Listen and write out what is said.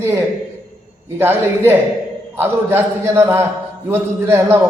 ಈಗಾಗಲೇ ಇದೆ. ಆದರೂ ಜಾಸ್ತಿ ಜನ ಇವತ್ತಿನ ದಿನ ಎಲ್ಲ.